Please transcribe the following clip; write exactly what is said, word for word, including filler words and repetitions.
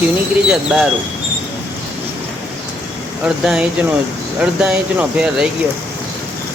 નીકળી જાત બારું. અડધા ઇંચનો અડધા ઇંચનો ફેર રહી ગયો.